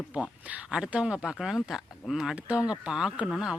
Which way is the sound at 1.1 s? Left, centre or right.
Centre.